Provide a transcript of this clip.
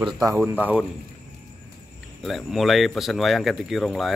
Bertahun-tahun. Lek mulai pesen wayang ket iki rong lahir.